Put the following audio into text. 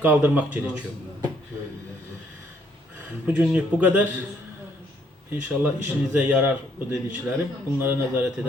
Kaldırmak gerekiyor. Bugünlük bu kadar. İnşallah işinize yarar bu dediklerim. Bunlara nəzarət.